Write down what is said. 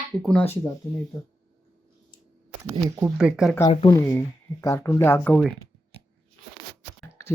इकून अशी जाते नाही तर. हे खूप बेकार कार्टून आहे. हे कार्टून लय आगाऊ आहे.